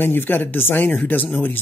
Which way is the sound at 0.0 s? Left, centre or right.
Left.